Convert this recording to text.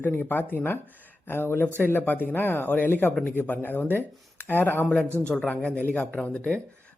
நீங்கள் பார்த்தீங்கன்னா லெஃப்ட் சைடில் பார்த்தீங்கன்னா ஒரு ஹெலிகாப்டர் நிற்கி பாருங்கள். அது வந்து ஏர் ஆம்புலன்ஸ்னு சொல்கிறாங்க அந்த ஹெலிகாப்டரை வந்துட்டு.